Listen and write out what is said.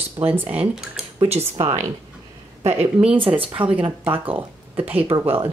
Blends in, which is fine, but it means that it's probably going to buckle, the paper will.